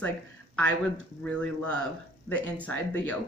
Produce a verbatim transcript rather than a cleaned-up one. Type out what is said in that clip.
Like, I would really love the inside, the yolk.